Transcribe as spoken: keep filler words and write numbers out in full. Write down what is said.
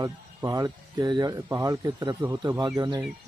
पहाड़ के पहाड़ के तरफ से होते भाग गए उन्हें।